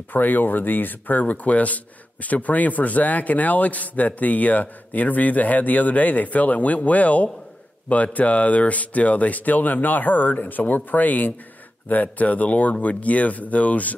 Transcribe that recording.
Pray over these prayer requests. We're still praying for Zach and Alex that the interview they had the other day, they felt it went well, but they still have not heard, and so we're praying that the Lord would give those